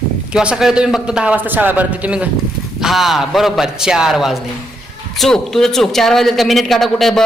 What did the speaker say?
किंवा सकाळी तुम्ही बघता 10 वाजता शाळा भरते तुम्ही. हा, बरोबर, 4 वाजले. चूक तुझं चूक. 4 वाजले का? मिनिट काटा कुठे आहे?